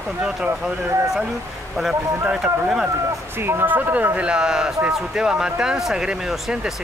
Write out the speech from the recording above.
Con todos los trabajadores de la salud para presentar estas problemáticas. Sí, nosotros desde la SUTEBA Matanza, gremio docente,